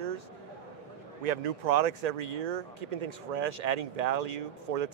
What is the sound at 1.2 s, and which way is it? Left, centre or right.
Speech, right.